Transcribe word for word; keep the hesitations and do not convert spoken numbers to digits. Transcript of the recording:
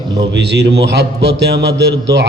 নবীজির মোহাব্বতে আমাদের দোয়া।